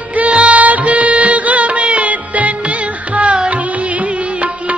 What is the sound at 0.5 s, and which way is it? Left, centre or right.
Music, right.